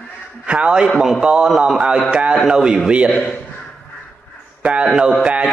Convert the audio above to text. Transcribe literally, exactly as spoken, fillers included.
ហើយបង្កនាំឲ្យកើតនៅវិវាទ កើតនៅការ។